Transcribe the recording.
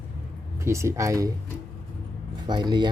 PCI ไฟเลี้ยง